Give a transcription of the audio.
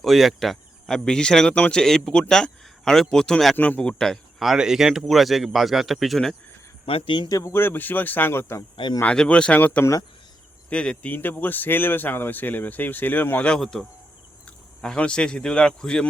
ওই একটা। আর বেশি স্নান করতাম হচ্ছে এই পুকুরটা আর ওই প্রথম 1 নম্বর পুকুরটায়। আর এখানে একটা পুকুর আছে বাঁশগাছটার পিছনে, মানে তিনটে পুকুরে বেশিরভাগ স্নান করতাম। আর মাঝে পুকুরে স্নান করতাম না, ঠিক আছে। তিনটে পুকুরে সেই লেভেল স্নান করতাম, সেই লেভেল মজাও হতো। এখন সেই স্মৃতিগুলো আর খুঁজে।